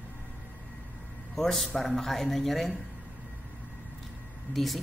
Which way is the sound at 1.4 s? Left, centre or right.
Centre.